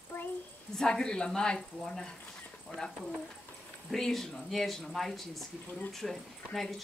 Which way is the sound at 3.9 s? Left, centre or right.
Centre.